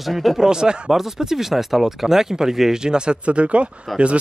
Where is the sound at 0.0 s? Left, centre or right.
Centre.